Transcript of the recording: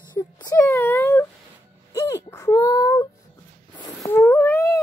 2 equals 3.